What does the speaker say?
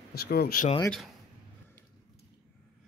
Let's go outside.